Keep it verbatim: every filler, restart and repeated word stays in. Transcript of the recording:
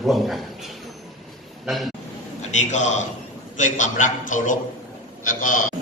ร่วมกัน นั่น อันนี้ก็ด้วยความรักเคารพ แล้วก็